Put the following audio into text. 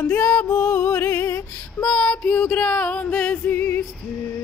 Amore, mai più grande esiste.